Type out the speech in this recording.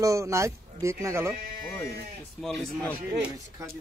Knife big megalo. Small, small.